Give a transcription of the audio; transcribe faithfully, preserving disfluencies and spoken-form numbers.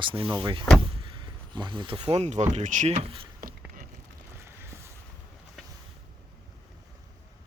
Класний новий магнітофон, два ключі.